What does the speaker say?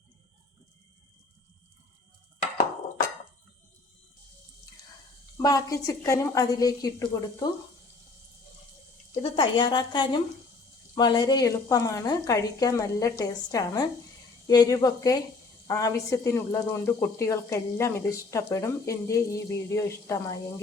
ബാക്കി ചിക്കനും അതിലേക്ക് ഇട്ട് കൊടുത്തു. ഇത് തയ്യാറാക്കാനും വളരെ എളുപ്പമാണ്, കഴിക്കാൻ നല്ല ടേസ്റ്റാണ്. എരിവൊക്കെ ആവശ്യത്തിനുള്ളതുകൊണ്ട് കുട്ടികൾക്കെല്ലാം ഇത് ഇഷ്ടപ്പെടും. എന്റെ ഈ വീഡിയോ ഇഷ്ടമായെങ്കിൽ.